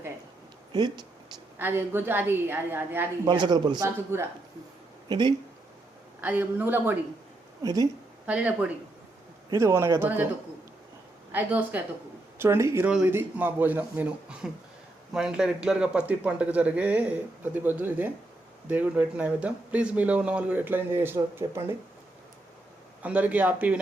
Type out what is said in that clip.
ఇది అది గొజ్జు, అది అది అది అది బలసకర పులుసు. బలస కూర. ఇది అది నువ్వుల పొడి. ఇది పల్లీల పొడి. ఇది ఓనగాయ తొక్కు. తొక్కు. అది దోసకాయ తొక్కు. చూడండి, ఈరోజు ఇది మా భోజనం మెను. మా ఇంట్లో రెగ్యులర్గా పత్తి పంటకు జరిగే ప్రతి పొద్దు ఇదే దేవుడి పెట్టిన నైవేద్యం. ప్లీజ్ మీలో ఉన్న వాళ్ళు కూడా ఎట్లా ఎంజాయ్ చేసారో చెప్పండి. అందరికీ హ్యాపీ.